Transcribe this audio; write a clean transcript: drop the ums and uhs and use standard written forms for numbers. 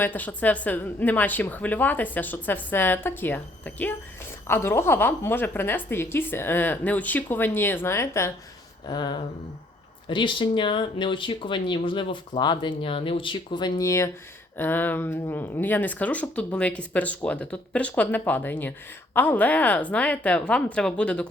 Що це все нема чим хвилюватися, що це все таке, а дорога вам може принести якісь неочікувані, знаєте, рішення, неочікувані, можливо, вкладення, неочікувані. Ну, я не скажу, щоб тут були якісь перешкоди. Тут перешкод не падає, ні. Але, знаєте, вам треба буде.